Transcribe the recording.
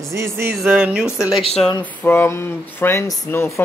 This is a new selection from France, no, from